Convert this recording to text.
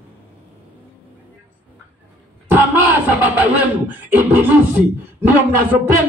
Tamaa za baba yenu Ibilisi ndio mnazopenda.